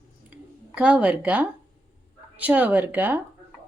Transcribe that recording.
ಕ ವರ್ಗ, ಚ ವರ್ಗ.